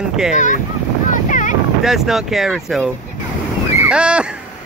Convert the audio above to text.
Uncaring. Does not care at all.